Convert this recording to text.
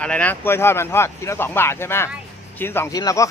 อะไรนะกล้วยทอดมันทอดชิ้นละ2 บาทใช่ไหมชิ้น2 ชิ้นเราก็